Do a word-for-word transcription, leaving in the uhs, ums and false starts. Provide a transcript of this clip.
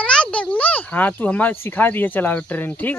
हाँ, तू हमारे सिखा दिए चलावे ट्रेन, ठीक।